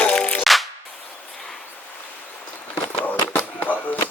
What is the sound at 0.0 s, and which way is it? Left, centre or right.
Music, left.